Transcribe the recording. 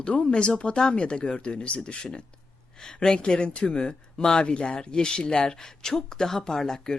Mezopotamya'da gördüğünüzü düşünün. Renklerin tümü, maviler, yeşiller çok daha parlak görünüyor.